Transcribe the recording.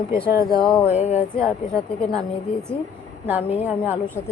প্রেশারে দেওয়া হয়ে গেছে, আর প্রেশার থেকে নামিয়ে দিয়েছি। নামিয়ে আমি আলুর সাথে।